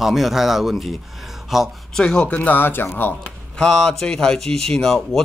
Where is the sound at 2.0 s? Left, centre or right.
Centre.